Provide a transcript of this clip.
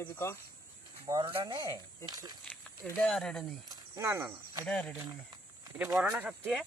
বড়টা নে। এটা আর এটা নেই। না না না, এটা আর এটা নেই। এটা বড় না সবচেয়ে।